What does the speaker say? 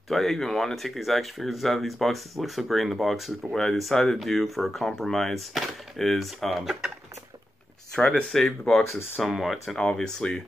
Do I even want to take these action figures out of these boxes? It looks so great in the boxes, but what I decided to do for a compromise is try to save the boxes somewhat, and obviously